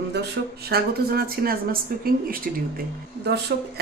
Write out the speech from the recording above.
দর্শক, স্বাগত জানাচ্ছি নাজমাস কুকিং স্টুডিওতে। দর্শক,